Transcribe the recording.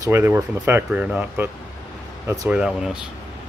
The way they were from the factory or not, but that's the way that one is.